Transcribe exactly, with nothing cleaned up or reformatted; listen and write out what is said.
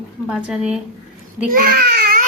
বাজারে দেখলাম।